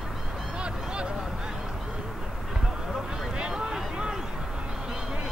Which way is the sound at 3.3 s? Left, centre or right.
Right.